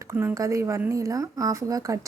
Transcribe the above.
పెట్టుకున్నాం కదా, ఇవన్నీ ఇలా హాఫ్గా కట్.